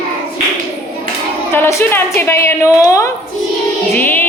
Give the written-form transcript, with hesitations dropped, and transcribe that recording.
ચલો, શું નામ છે ભાઈ એનું? જી.